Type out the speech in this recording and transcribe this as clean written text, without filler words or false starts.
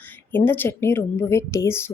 இந்த சட்னி ரொம்பவே டேஸ்ட்.